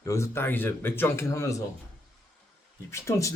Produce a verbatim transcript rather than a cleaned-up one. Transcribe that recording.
여기서 딱 이제 맥주 한 캔 하면서 이 피톤치드.